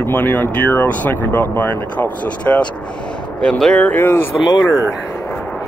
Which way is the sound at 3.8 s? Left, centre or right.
Left.